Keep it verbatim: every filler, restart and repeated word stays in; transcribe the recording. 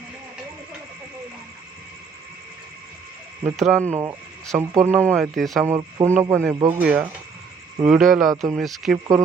मित्रांनो, संपूर्ण माहिती समोर पूर्णपणे बघूया. व्हिडिओला तुम्ही स्किप करू.